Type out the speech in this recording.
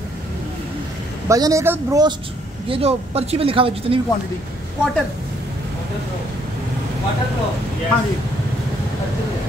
भाईजान एक ब्रोस्ट, ये जो पर्ची पे लिखा हुआ है जितनी भी क्वांटिटी, क्वार्टर। हाँ जी।